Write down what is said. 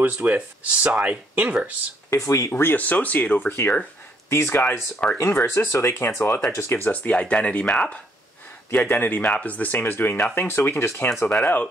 With psi inverse. If we reassociate over here, these guys are inverses, so they cancel out. That just gives us the identity map. The identity map is the same as doing nothing, so we can just cancel that out.